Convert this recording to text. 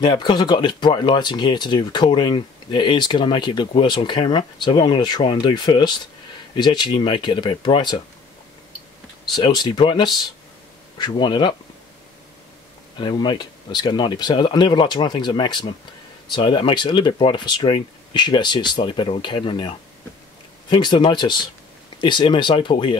Now, because I've got this bright lighting here to do recording, it is going to make it look worse on camera. So what I'm going to try and do first is actually make it a bit brighter. So LCD brightness, we should wind it up, and then we'll make, let's go 90%. I never like to run things at maximum, so that makes it a little bit brighter for screen. You should be able to see it slightly better on camera now. Things to notice, this MSO port here.